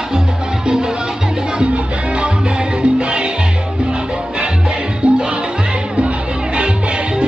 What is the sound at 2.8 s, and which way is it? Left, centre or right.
Salsa music, right.